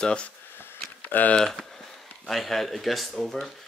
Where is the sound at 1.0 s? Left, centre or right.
Left.